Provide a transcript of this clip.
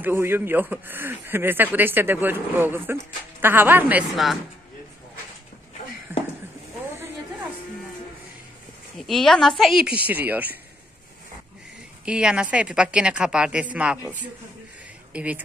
Bir huyum yok. Mesela güneşte de gözükmüyor kızım. Daha var mı Esma? O odun yeter aslında. İyi yanarsa iyi pişiriyor. İyi yanarsa iyi. Bak gene kabardı Esma kız. Evet.